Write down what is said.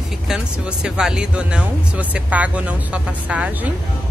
Ficando se você valida ou não, se você paga ou não sua passagem.